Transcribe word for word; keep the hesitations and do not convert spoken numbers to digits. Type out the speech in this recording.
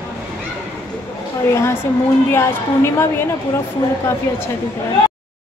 और यहाँ से मून भी, आज पूर्णिमा भी है ना, पूरा फूल काफ़ी अच्छा दिख रहा है।